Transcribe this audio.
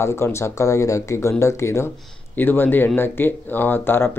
ಅದಕ್ಕೊಂದು ಸಕ್ಕತ್ತಾಗಿದೆ ಹಕ್ಕಿ, ಗಂಡಕ್ಕಿ ಇದು. ಇದು ಬಂದು ಹೆಣ್ಣಕ್ಕಿ ತಾರ.